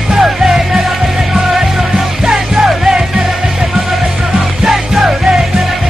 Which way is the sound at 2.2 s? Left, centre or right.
Right.